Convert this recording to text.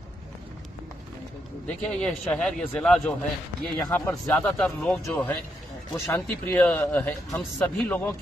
देखिए, ये शहर, ये ज़िला जो है, ये यहाँ पर ज़्यादातर लोग जो है वो शांति प्रिय है। हम सभी लोगों।